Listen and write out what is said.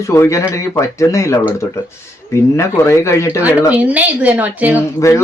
ചോദിക്കാനായിട്ട് എനിക്ക് പറ്റുന്നില്ല അവളടുത്തോട്ട്. പിന്നെ കുറെ കഴിഞ്ഞിട്ട് വെള്ളം പിന്നെ ഇത് തന്നെ ഒച്ച. വെള്ളം.